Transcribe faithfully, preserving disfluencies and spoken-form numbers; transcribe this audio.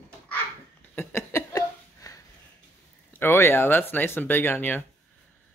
Oh yeah, that's nice and big on you.